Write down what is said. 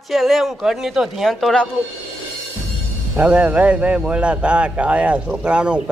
છે લે, હું ઘરની તો ધ્યાન તો રાખું. હવે ભાઈ ભાઈ મોડા તા કાયા છોકરાનું.